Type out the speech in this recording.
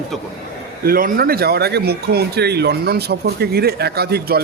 লন্ডনে যাওয়ার আগে মুখ্যমন্ত্রীর এই লন্ডন সফরকে ঘিরে একাধিক জল।